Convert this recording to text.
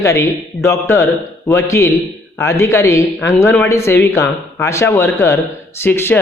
अधिकारी, डॉक्टर, वकील, अधिकारी, अंगणवाडी सेविका, आशा वर्कर, शिक्षक.